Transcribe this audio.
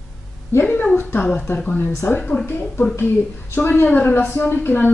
Y a mí me gustaba estar con él, ¿sabes por qué? Porque yo venía de relaciones que eran